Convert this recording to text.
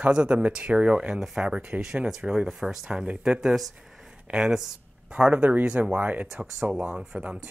Because of the material and the fabrication, it's really the first time they did this, and it's part of the reason why it took so long for them